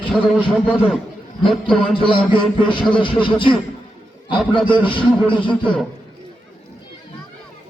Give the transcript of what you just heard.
সাধারণ সম্পাদক, বর্তমান জেলা বিএনপির সদস্য সচিব, আপনাদের সুপরিচিত।